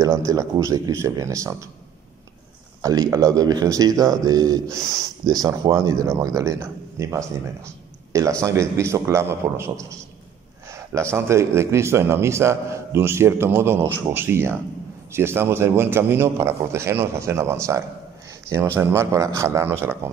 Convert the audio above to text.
Delante de la cruz de Cristo el Viernes Santo. Al lado de la Virgencita, de San Juan y de la Magdalena, ni más ni menos. Y la sangre de Cristo clama por nosotros. La sangre de Cristo en la misa, de un cierto modo, nos rocía. Si estamos en el buen camino, para protegernos, hacer avanzar. Si estamos en el mal, para jalarnos a la